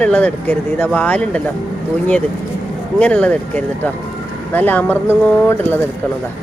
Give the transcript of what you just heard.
ഉള്ളത് എടുക്കരുത്. ഇതാ വാലുണ്ടല്ലോ തൂങ്ങിയത്, ഇങ്ങനെയുള്ളത് എടുക്കരുത് കേട്ടോ. നല്ല അമർന്നുകൊണ്ടുള്ളത് എടുക്കണതാ.